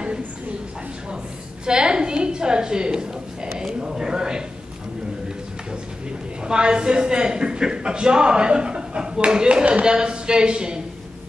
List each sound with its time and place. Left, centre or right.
1.7 s a woman's voice: right
3.5 s a sound: centre
6.4 s a man's voice: right